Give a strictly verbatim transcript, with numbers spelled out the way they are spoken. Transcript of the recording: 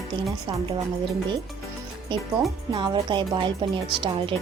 கொடுத்தீங்கன்னா சாப்பிடுவாங்க விரும்பி. இப்போது நான் அவரைக்காயை பாயில் பண்ணி வச்சுட்டேன் ஆல்ரெடி.